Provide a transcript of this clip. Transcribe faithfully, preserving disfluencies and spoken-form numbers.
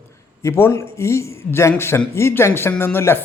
ഇപ്പോൾ ഈ ജംഗ്ഷൻ ഈ ജംഗ്ഷനിൽ നിന്ന് ലെഫ്റ്റ്.